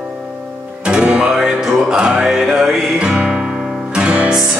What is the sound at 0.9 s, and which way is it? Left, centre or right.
Music, centre.